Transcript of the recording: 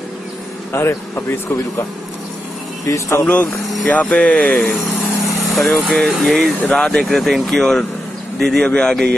अरे अभी इसको भी रुका। हम लोग यहाँ पे खड़े होके यही राह देख रहे थे इनकी, और दीदी अभी आ गई है।